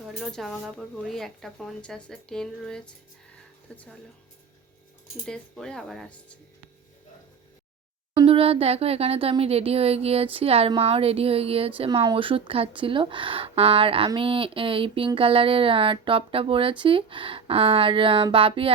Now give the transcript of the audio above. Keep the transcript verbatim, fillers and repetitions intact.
চলো জামা কাপড় পরি, একটা পঞ্চাশে ট্রেন রয়েছে, তো চলো ড্রেস পরে আবার আসছি। বন্ধুরা দেখো, এখানে তো আমি রেডি হয়ে গিয়েছি আর মাও রেডি হয়ে গিয়েছে। মা ওষুধ খাচ্ছিল আর আমি এই পিঙ্ক কালারের টপটা পরেছি আর বাপি।